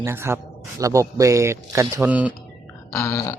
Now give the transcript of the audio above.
นะครับ ระบบเบรกกันชน